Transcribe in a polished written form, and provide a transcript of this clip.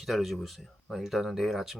기다려지고 있어요. 일단은 내일 아침.